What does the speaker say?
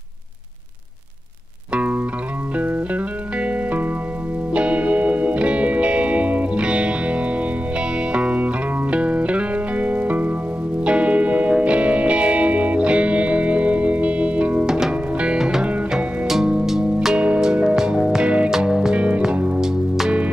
(no speech)